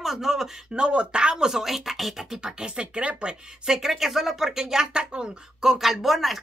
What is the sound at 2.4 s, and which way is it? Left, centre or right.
Speech, centre.